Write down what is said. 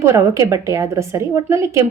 ರವಕೆ ಬಟ್ಟೆ ಆದರೂ ಸರಿ, ಒಟ್ಟಿನಲ್ಲಿ ಕೆಂಪು.